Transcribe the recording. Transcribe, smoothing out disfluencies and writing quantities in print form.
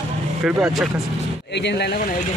फिर भी अच्छा खासा।